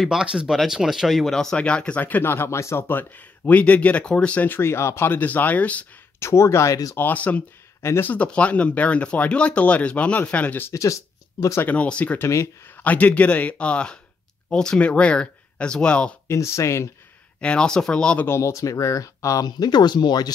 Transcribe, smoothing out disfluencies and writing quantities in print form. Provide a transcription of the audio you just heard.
Boxes, but I just want to show you what else I got because I could not help myself. But we did get a quarter century Pot of Desires. Tour Guide is awesome. And this is the Platinum Baronne de Fleur. I do like the letters, but I'm not a fan of just, it just looks like a normal secret to me. I did get a ultimate rare as well. Insane. And also for Lava Golem Ultimate Rare. I think there was more. I just